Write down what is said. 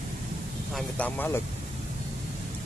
28 mã lực.